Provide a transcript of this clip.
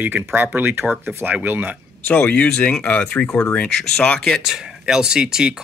You can properly torque the flywheel nut. So using a 3/4 inch socket, LCT